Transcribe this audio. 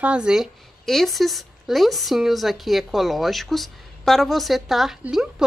Fazer esses lencinhos aqui ecológicos para você tá limpando.